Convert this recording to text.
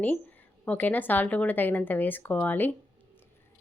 ఓకేనా? సాల్ట్ కూడా తగినంత వేసుకోవాలి.